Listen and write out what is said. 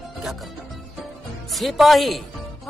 क्या करूं? सिपाही।